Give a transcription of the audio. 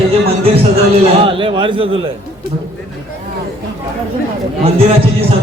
जे मंदिर सजवलेलं आहे, लय भारी सजवलंय. मंदिराची जी.